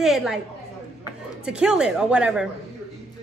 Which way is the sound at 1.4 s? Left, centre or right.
Centre.